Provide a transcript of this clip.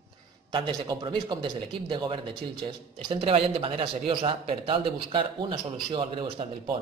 Tant des de Compromís com des de l'equip de govern de Xilxes estem treballant de manera seriosa per tal de buscar una solució al greu estat del pont.